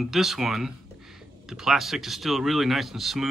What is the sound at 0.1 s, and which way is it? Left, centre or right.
Speech, centre.